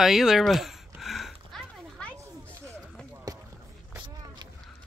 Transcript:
Either, but. I'm in hiking shoes.